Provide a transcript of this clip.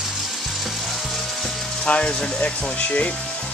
Tires are in excellent shape.